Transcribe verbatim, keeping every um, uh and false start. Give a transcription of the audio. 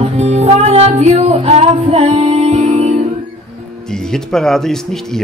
Thought of you a flame. Die Hitparade ist nicht